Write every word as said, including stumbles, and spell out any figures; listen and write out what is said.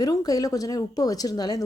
வெறும் கையில் கொஞ்ச நேரம் உப்பை வச்சிருந்தாலே அந்த